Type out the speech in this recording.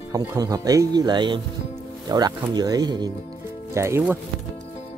Không hợp ý với lại chỗ đặt không vừa ý thì chạy yếu quá.